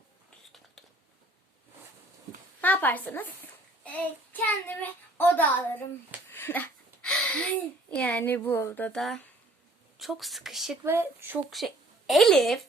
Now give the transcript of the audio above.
Ne yaparsınız? Kendime oda alırım. Yani bu odada çok sıkışık ve çok şey. Elif.